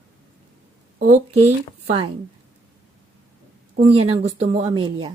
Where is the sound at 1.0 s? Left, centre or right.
Right.